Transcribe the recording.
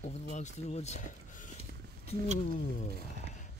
Over the logs through the woods.